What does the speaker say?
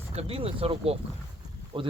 З кабіни 40.